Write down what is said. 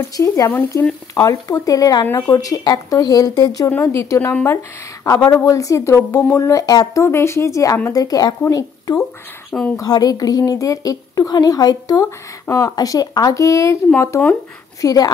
করছি, যেমন কি অল্প তেলে রান্না করছি, এক তো হেলথের জন্য, দ্বিতীয় নাম্বার আবারও বলছি দ্রব্যমূল্য এত বেশি যে আমাদেরকে এখন একটু ঘরে গৃহিণীদের একটুখানি হয়তো সে আগের মতন ফিরে।